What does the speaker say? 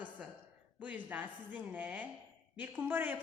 Bu yüzden sizinle bir kumbara.